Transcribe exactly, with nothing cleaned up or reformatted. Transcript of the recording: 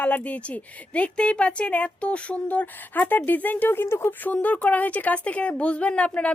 Colour দিয়েছি। দেখতেই পাচ্ছেন এত সুন্দর হাতার ডিজাইনটাও কিন্তু খুব সুন্দর করা হয়েছে, কাছ থেকে বুঝবেন না আপনারা।